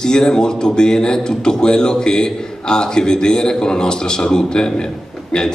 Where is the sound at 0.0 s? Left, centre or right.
Centre.